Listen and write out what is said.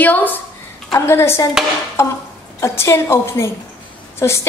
I'm gonna send a tin opening. So stay.